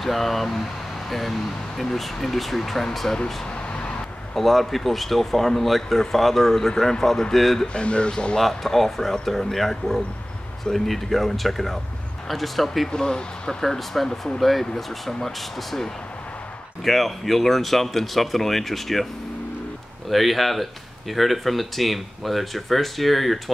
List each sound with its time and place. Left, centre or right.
0.0 s speech: centre
1.8 s speech: centre
4.4 s speech: centre
7.6 s speech: left
8.4 s speech: centre
12.9 s speech: centre
20.1 s speech: centre